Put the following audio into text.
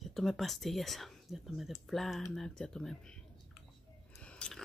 Ya tomé pastillas, ya tomé de Flanax, ya tomé.